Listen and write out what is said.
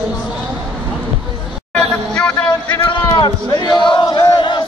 Students in Iran!